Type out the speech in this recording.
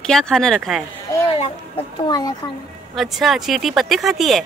क्या खाना रखा है? ये वाला पत्तों वाला खाना। अच्छा, चींटी पत्ते खाती है?